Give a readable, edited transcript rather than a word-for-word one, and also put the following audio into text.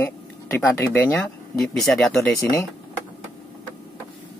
Trip A, trip B-nya bisa diatur dari sini.